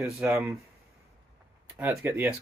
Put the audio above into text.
Because I had to get the S.